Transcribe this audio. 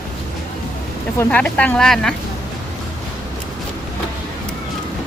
เดี๋ยวฝนพาไปตั้งร้านนะ